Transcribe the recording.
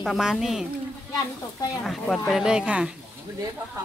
ประมาณนี้ อ่ะ กวดไปเรื่อยๆ ค่ะ